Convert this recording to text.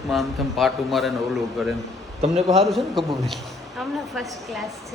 આમ તેમ પાટું મારે ને ઓલું કરે એમ. તમને પણ સારું છે ને કપૂર? અમને ફર્સ્ટ ક્લાસ છે.